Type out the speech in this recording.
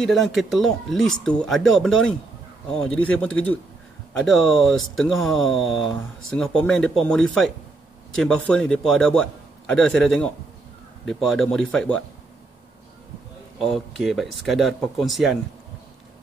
Dalam katalog list tu ada benda ni. Oh, jadi saya pun terkejut. Ada setengah setengah pemain depa modified chain baffle ni, depa ada buat. Ada saya dah tengok. Depa ada modified buat. Okey, baik, sekadar perkongsian.